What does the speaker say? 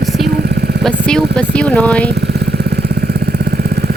ซิวปลาซิวปลาซิวน้อย